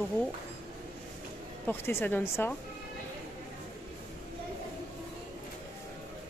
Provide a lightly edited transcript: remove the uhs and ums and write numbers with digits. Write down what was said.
Euros. Porté, ça donne ça.